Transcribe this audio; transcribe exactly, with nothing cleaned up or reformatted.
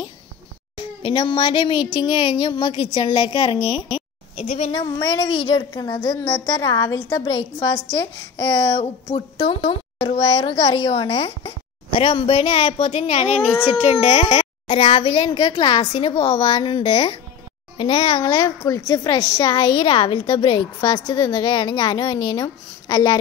പിന്നെ ഉമ്മാന്റെ മീറ്റിംഗ് കഴിഞ്ഞ് ഉമ്മ കിച്ചണിലേക്ക് ഇറങ്ങി. ഇത് പിന്നെ ഉമ്മയാണ് വീഡിയോ എടുക്കുന്നത്. ഇന്നത്തെ രാവിലത്തെ ബ്രേക്ക്ഫാസ്റ്റ് പുട്ടും ചെറുപയറും കറിയുമാണ്. ഒരു ഒമ്പത് മണി ആയപ്പോഴത്തേന് ഞാൻ എണീച്ചിട്ടുണ്ട്. രാവിലെ എനിക്ക് ക്ലാസ്സിന് പോവാനുണ്ട്. പിന്നെ ഞങ്ങൾ കുളിച്ച് ഫ്രഷായി രാവിലത്തെ ബ്രേക്ക്ഫാസ്റ്റ് തിന്നുകയാണ് ഞാനും അനിയനും എല്ലാവരും.